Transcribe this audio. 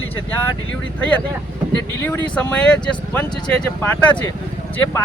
છે, ત્યાં ડિલિવરી થઈ હતી. તે ડિલિવરી સમયે જે સ્પંચ છે, જે પાટા છે, જે